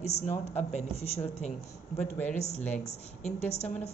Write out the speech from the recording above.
Is not a beneficial thing, but whereas legs. In Testament of